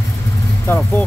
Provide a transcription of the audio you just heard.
Got a full